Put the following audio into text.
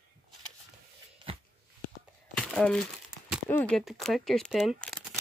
Ooh, get the collector's pin.